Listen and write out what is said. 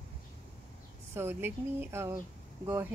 So let me go ahead.